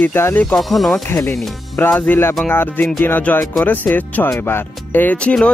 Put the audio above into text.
Italy কখনো খেলেনি। Brazil এবং আর্জেন্টিনা জয় করেছে 6 বার। এ ছিল।